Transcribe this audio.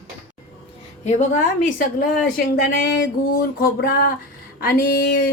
हे बघा, मी सगळं शेंगदाणे, गूळ, खोबरा आणि.